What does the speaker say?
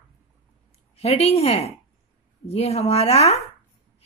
Heading है, ये हमारा।